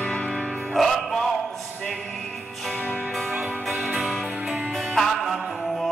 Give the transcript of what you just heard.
Up on the stage, I'm not the one.